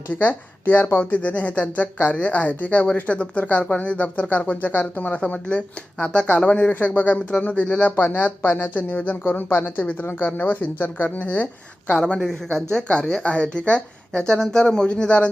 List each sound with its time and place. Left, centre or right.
0.2 s speech: left
9.6 s speech: left
11.9 s speech: left
12.3 s speech: centre